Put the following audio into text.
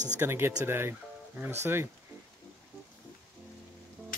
It's going to get today. We're going to see.